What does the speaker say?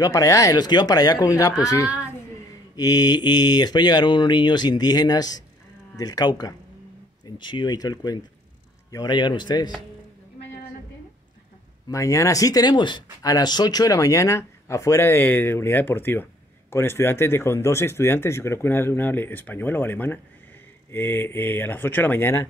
Iba para allá, los que iban para allá con Napo, sí. Y después llegaron unos niños indígenas del Cauca, en Chiva y todo el cuento. Y ahora llegaron ustedes. ¿Y mañana no tiene? Mañana sí tenemos, a las 8 de la mañana, afuera de Unidad Deportiva, con estudiantes con 12 estudiantes, yo creo que una española o alemana, a las 8 de la mañana.